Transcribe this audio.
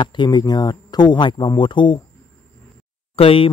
Thì mình thu hoạch vào mùa thu. Cây.